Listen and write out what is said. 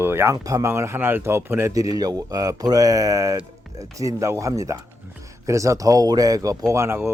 양파망을 하나를 더 보내드린다고 합니다. 그래서 더 오래 그 보관하고.